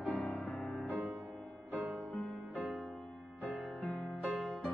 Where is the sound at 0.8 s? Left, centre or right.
Right.